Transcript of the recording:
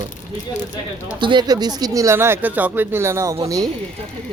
তুমি একটা বিস্কিট নিলা না, একটা চকলেট নিলা না অমনি?